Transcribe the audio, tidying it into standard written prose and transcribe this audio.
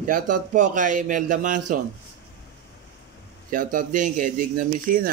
Shoutout po kay Imelda Manson. Shoutout din kay Digna Messina.